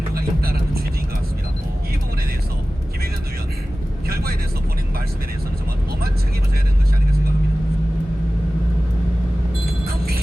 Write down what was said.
필요가 있다라는 취지인 것 같습니다. 이 부분에 대해서 김의겸 의원 결과에 대해서 본인 말씀에 대해서는 정말 엄한 책임을 져야 되는 것이 아닌가 생각합니다.